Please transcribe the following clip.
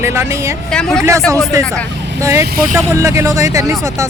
नाही आहे कुठल्या त्यामुळे खोटं बोलू संस्थेचा. नका. तर हे खोटं बोललं गेलं होतं, हे त्यांनी स्वतः.